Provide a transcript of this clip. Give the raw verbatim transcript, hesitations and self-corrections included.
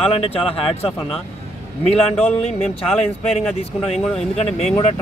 చాలా అంటే చాలా హ్యాట్స్ ఆఫ్ అన్న. మీలాంటి వాళ్ళని మేము చాలా ఇన్స్పైరింగ్గా తీసుకుంటాం, ఎందుకంటే మేము కూడా.